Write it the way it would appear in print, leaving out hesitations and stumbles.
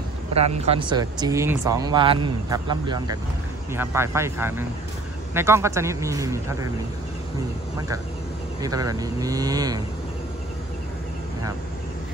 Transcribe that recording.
รันคอนเสิร์ตจริง 2 วันครับล่ำเรืองกันนี่ครับปลายไฟอีกครั้งหนึ่ง ในกล้องก็จะนี่ถ้าเป็นแบบนี้นี่มันก็ นี่จะเป็นแบบนี้นี่ นะครับ